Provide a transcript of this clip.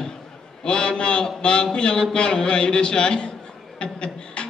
O ma kunya ko kol mo you dey shy.